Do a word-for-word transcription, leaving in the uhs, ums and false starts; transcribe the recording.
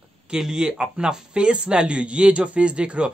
के लिए अपना फेस वैल्यू, ये जो फेस देख रहे हो।